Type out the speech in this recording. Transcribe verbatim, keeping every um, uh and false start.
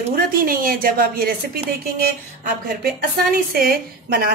ज़रूरत ही नहीं है। जब आप ये रेसिपी देखेंगे आप घर पे आसानी से बना।